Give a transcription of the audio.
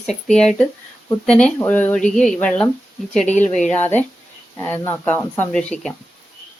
ശക്തിയായിട്ട് കുത്തനെ ഒഴുകി വെള്ളം ഈ ചെടിയിൽ വീഴാതെ നോക്കാം, സംരക്ഷിക്കാം.